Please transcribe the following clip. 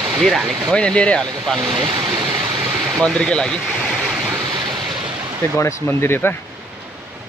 लिएर हालेको होइन, लिएरै हालेको पाल्ने मन्दिरकै लागि। त्यो गणेश मन्दिर यता।